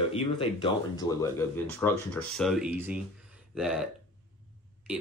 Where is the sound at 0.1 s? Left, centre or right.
Centre.